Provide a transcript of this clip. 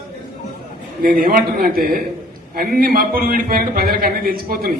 నేను ఏమంటున్నా అంటే అన్ని మబ్బులు వీడిపోయినట్టు ప్రజలకు అన్ని తెలిసిపోతున్నాయి.